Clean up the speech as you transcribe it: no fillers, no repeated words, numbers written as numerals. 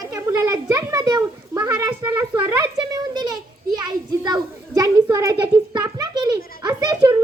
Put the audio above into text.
मुलाला जन्म देऊन महाराष्ट्राला स्वराज्य मिळवून दिले, ती आई जिजाऊ, ज्यांनी स्वराज्याची स्थापना केली, असे.